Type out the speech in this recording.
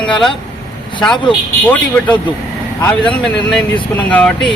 సంఘాల షాపులు పోటీ పెట్టొద్దు, ఆ విధంగా మేము నిర్ణయం తీసుకున్నాం కాబట్టి.